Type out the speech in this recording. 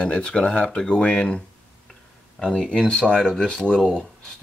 And it's going to have to go in on the inside of this little